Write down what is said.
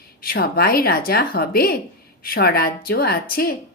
সবাই রাজা হবে, স্বরাজ্য আছে।